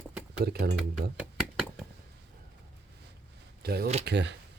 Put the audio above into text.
그렇게 하는 겁니다. 자, 요렇게.